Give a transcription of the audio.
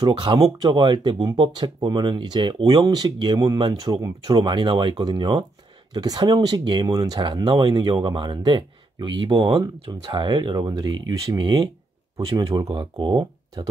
주로 가목적어 할 때 문법책 보면은 이제 5형식 예문만 주로 많이 나와 있거든요. 이렇게 3형식 예문은 잘 안 나와 있는 경우가 많은데 요 2번 좀 잘 여러분들이 유심히 보시면 좋을 것 같고, 자, 또.